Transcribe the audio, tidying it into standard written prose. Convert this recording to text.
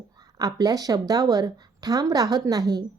आपल्या शब्दावर ठाम राहत नाही.